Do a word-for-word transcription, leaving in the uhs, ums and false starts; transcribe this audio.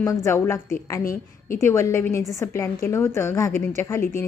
मग जाऊ लागते आणि इथे वल्लवीने जसं प्लॅन केलं होतं, घागरींच्या खाली तिने.